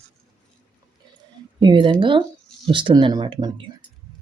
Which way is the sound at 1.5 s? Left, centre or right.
Centre.